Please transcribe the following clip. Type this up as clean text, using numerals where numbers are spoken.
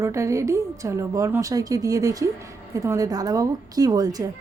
পরোটা ready. চলো বরমশাইকে দিয়ে দেখি যে তোমাদের দাদাবাবু কী বলছে।